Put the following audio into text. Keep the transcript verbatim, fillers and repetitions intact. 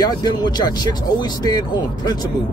Y'all dealing with y'all chicks, always stand on principle.